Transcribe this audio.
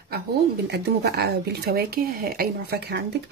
اهو بنقدمه بقى بالفواكه، اي نوع فاكهة عندك.